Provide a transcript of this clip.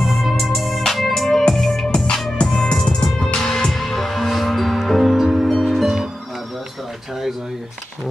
Alright, bro, I still have tags on here.